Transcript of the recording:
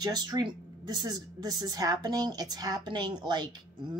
This is happening. It's happening like